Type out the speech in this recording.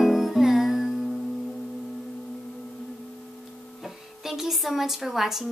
Thank you so much for watching.